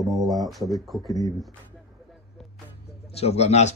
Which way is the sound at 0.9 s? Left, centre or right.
Centre.